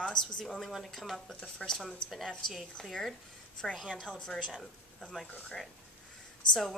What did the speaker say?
Ross was the only one to come up with the first one that's been FDA cleared for a handheld version of microcurrent. So.